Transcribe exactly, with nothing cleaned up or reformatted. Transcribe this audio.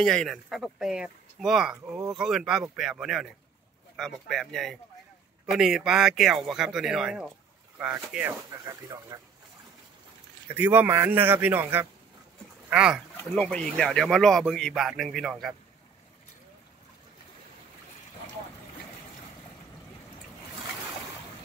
ใหญ่นั่น ปลาบักแปบ บ่โอ้เขาเอิ้นปลาบักแปบบ่แนวนี่ปลาบักแปบใหญ่ตัวนี้ปลาแก้วบ่ครับตัวนี้หน่อยปลาแก้วนะครับ พี่น้องครับก็ถือว่าหมานนะครับ พี่น้องครับอ้าวมันลงไปอีกแล้ว เดี๋ยวมารอเบิ่งอีกบาทหนึ่งพี่น้องครับ